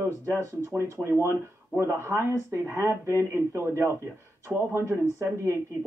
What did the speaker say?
Deaths in 2021 were the highest they have been in Philadelphia. 1,278 people.